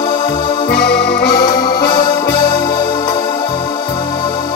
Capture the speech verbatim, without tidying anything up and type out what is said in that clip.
(no speech)